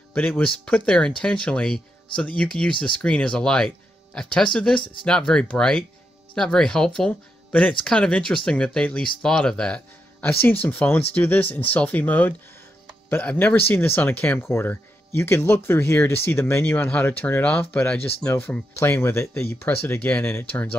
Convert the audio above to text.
But it was put there intentionally so that you could use the screen as a light. I've tested this. It's not very bright. It's not very helpful, but it's kind of interesting that they at least thought of that. I've seen some phones do this in selfie mode, but I've never seen this on a camcorder. You can look through here to see the menu on how to turn it off, but I just know from playing with it that you press it again and it turns